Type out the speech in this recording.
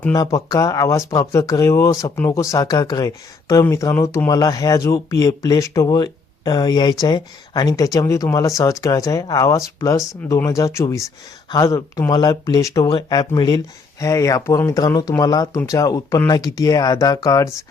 अपना पक्का आवास प्राप्त करे व सपनों को साकार करे. तर मित्रांनो, तुम्हाला ह्या जो प्ले स्टोअरवर यायचं आहे आणि त्याच्यामध्ये तुम्हाला सर्च करायचं आहे आवास प्लस 2024. हा तुम्हाला प्ले स्टोअरवर ॲप मिळेल. ह्या ॲपवर मित्रांनो, तुम्हाला तुमचा उत्पन्न किती आहे, आधार कार्ड्स.